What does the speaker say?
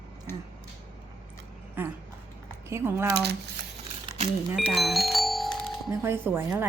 อ่ะ เค้กของเรา นี่หน้าตา ไม่ค่อยสวยเท่าไหร่